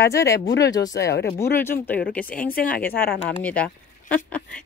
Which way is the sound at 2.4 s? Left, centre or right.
Left.